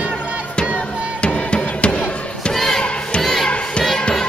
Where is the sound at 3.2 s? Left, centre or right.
Centre.